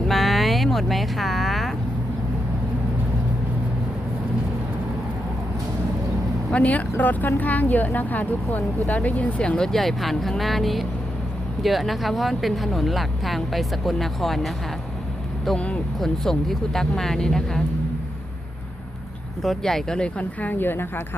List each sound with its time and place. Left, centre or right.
0.1 s vehicle: centre
6.5 s speech: centre
15.5 s speech: centre
19.4 s speech: centre; by 21.0 s left